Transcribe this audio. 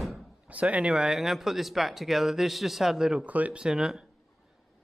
So anyway, I'm going to put this back together. This just had little clips in it.